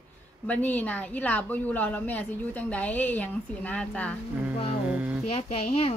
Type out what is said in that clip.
บัดนี้น่ะ อีหล่าบ่อยู่แล้ว แล้วแม่สิอยู่จั่งใด อิหยังซี้นะจ้ะ เว้าเสียใจแฮง